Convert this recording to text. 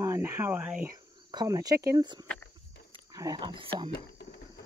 On how I call my chickens. I have some.